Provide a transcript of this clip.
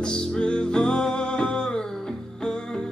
River.